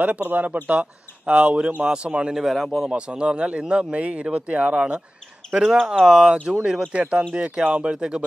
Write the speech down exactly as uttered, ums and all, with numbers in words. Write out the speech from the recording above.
വളരെ പ്രധാനപ്പെട്ട ഒരു മാസമാണ് ഇനി വരാൻ പോകുന്ന മാസം എന്ന് പറഞ്ഞാൽ ഇന്ന് മെയ് ഇരുപത്തി ആറാണ്. വരുന്ന ജൂൺ ഇരുപത്തി എട്ടാം തീയതിയൊക്കെ ആകുമ്പോഴത്തേക്ക്.